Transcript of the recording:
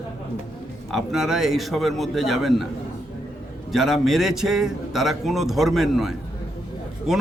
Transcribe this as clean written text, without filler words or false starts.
আপনারা এইসবের মধ্যে যাবেন না। যারা মেরেছে তারা কোনো ধর্মের নয়।